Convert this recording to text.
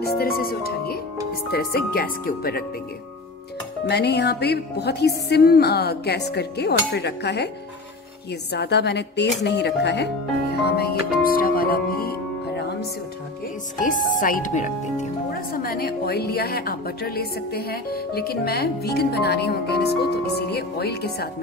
इस तरह से इसे उठाइए, इस तरह से गैस के ऊपर रख देंगे। मैंने यहाँ पे बहुत ही सिम गैस करके और फिर रखा है, ये ज़्यादा मैंने तेज़ नहीं रखा है। यहाँ मैं ये दूसरा वाला भी आराम से उठा के इसके साइड में रख देती हूँ। थोड़ा सा मैंने ऑयल लिया है, आप बटर ले सकते हैं, लेकिन मैं वीगन बना रही हूँ अगेन इसको, तो इसीलिए ऑयल के साथ।